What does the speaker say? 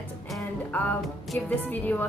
And give this video a